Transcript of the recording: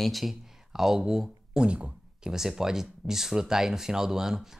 Algo único que você pode desfrutar aí no final do ano.